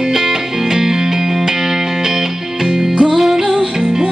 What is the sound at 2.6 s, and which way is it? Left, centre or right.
Music, centre.